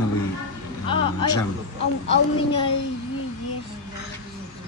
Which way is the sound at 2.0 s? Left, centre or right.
Left.